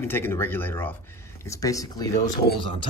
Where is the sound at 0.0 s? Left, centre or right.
Centre.